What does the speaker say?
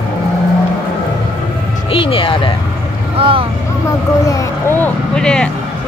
いいね、あれ。ああ、ママこれ。お、これ。